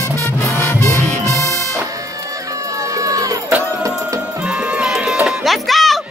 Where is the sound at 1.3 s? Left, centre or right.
Right.